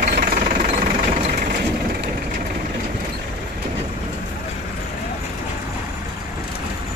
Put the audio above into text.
(no speech)